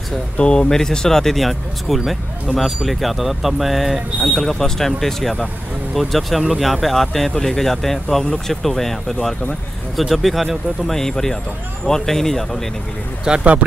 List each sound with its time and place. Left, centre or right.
0.4 s speech: centre
13.2 s speech: centre